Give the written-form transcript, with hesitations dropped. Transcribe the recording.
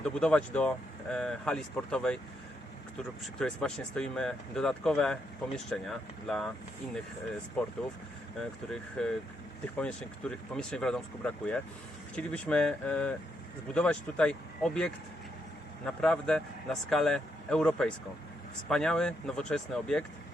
Dobudować do hali sportowej, przy której właśnie stoimy, dodatkowe pomieszczenia dla innych sportów, których pomieszczeń w Radomsku brakuje. Chcielibyśmy zbudować tutaj obiekt naprawdę na skalę europejską. Wspaniały, nowoczesny obiekt.